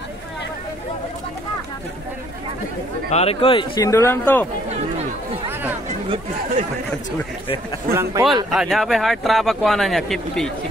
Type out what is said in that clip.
Pare koy, sindulan to. Paul, nia ba i heartthrob a kuana nia, Kitty, si